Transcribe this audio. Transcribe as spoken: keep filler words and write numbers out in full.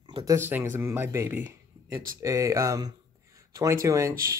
But this thing is my baby. It's a um, twenty-two inch.